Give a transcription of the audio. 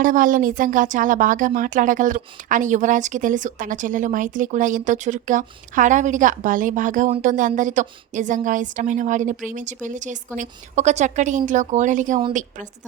ఆడవాళ్ళు నిజంగా చాలా బాగా మాట్లాడగలరు అని యువరాజ్కి తెలుసు. తన చెల్లెలు మైథిలి కూడా ఎంతో చురుగ్గా హడావిడిగా భలే బాగా ఉంటుంది అందరితో. నిజంగా ఇష్టమైన వాడిని ప్రేమించి పెళ్లి చేసుకుని ఒక చక్కటి ఇంట్లో కోడలిగా ఉంది. ప్రస్తుతం.